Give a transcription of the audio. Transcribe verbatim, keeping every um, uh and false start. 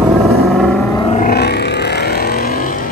(no speech)